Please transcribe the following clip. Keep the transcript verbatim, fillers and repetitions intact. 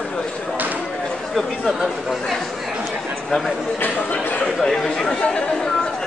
今日ピザ食べてください。ダメ。ピザエヌジー。